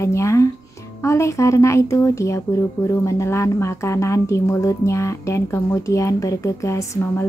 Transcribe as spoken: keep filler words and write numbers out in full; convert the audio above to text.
Oleh karena itu, dia buru-buru menelan makanan di mulutnya dan kemudian bergegas memeluk.